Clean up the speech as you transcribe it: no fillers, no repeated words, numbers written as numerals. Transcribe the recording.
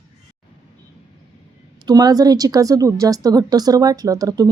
तुम्हाला जर हे चिकाचं दूध जास्त घट्टसर वाटलं तर तुम्ही